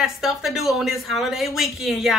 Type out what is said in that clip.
Got stuff to do on this holiday weekend, y'all.